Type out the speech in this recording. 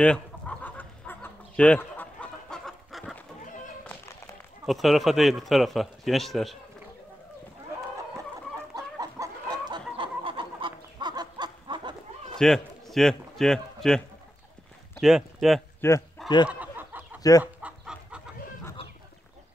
Gel. Gel. O tarafa değil, bu tarafa gençler. Gel, gel, gel, gel. Gel, gel, gel, gel. Gel.